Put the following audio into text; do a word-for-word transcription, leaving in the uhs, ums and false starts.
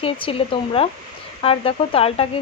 খেয়েছিলে তোমরা। আর দেখো তালটা কিন্তু।